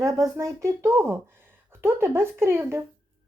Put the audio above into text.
Треба знайти того, хто тебе скривдив.